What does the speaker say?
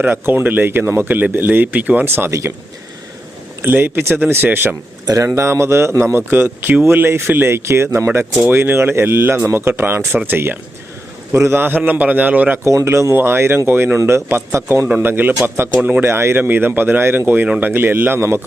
അക്കൗണ്ടിലേക്ക് നമുക്ക് ലയിപ്പിക്കുവാൻ സാധിക്കും. ലയിപ്പിച്ചതിന് ശേഷം രണ്ടാമത് നമുക്ക് ക്യൂ ലൈഫിലേക്ക് നമ്മുടെ കോയിനുകൾ എല്ലാം നമുക്ക് ട്രാൻസ്ഫർ ചെയ്യാം. ഒരു ഉദാഹരണം പറഞ്ഞാൽ ഒരു അക്കൗണ്ടിൽ 1000 കോയിനുണ്ട്, 10 അക്കൗണ്ട് ഉണ്ടെങ്കിൽ 10 അക്കൗണ്ടും കൂടി 1000 വീതം 10,000 കോയിൻ ഉണ്ടെങ്കിൽ എല്ലാം നമുക്ക്